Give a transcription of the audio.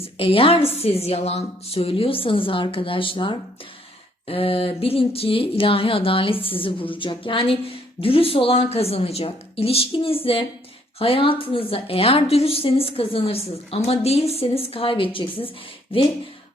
Eğer siz yalan söylüyorsanız arkadaşlar, bilin ki ilahi adalet sizi vuracak. Yani dürüst olan kazanacak. İlişkinizde, hayatınızda eğer dürüstseniz kazanırsınız ama değilseniz kaybedeceksiniz. Ve